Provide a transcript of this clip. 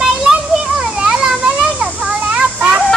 ไปเล่นที่อื่นแล้วเราไม่เล่นกับเธอแล้วไป